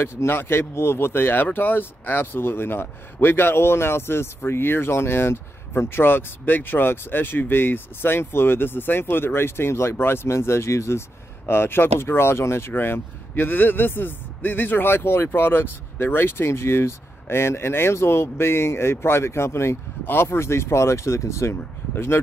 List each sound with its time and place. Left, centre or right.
0.0 s speech: left